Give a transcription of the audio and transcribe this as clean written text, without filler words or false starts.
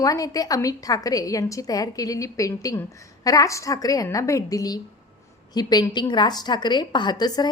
युवा नेते अमित ठाकरे यांची तयार केलेली पेंटिंग राज ठाकरे यांना भेट दिली. ही पेंटिंग राज ठाकरे पाहतच राहिले.